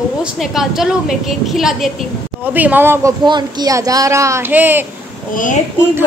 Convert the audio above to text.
उसने कहा चलो मैं केक खिला देती हूँ। तो अभी मामा को फोन किया जा रहा है।